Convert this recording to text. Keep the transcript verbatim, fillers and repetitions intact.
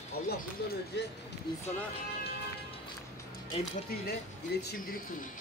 Allah bundan önce insana empatiyle iletişim dili kurmuş.